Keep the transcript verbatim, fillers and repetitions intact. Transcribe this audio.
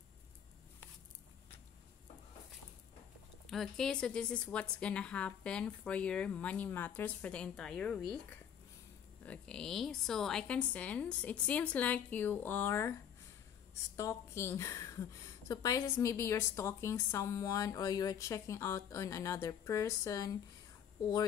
Okay, so this is what's gonna happen for your money matters for the entire week. Okay, so I can sense, it seems like you are stalking. So Pisces, maybe you're stalking someone, or you're checking out on another person, or